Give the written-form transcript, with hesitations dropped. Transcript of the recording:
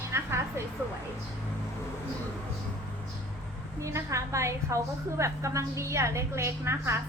นะคะ สวยๆ นี่นะคะ ใบเขาก็คือแบบกำลังดีอ่ะเล็กๆนะคะ